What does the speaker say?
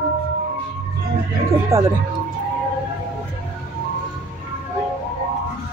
Qué padre.